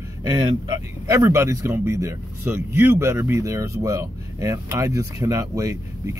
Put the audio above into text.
And everybody's going to be there. So you better be there as well. And I just cannot wait.